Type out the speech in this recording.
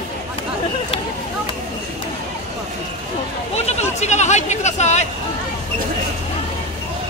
もうちょっと内側入ってください。